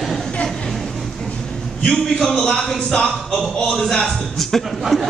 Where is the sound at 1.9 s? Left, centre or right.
Centre.